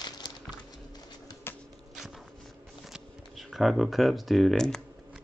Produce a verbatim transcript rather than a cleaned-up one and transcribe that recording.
Chicago Cubs dude, eh?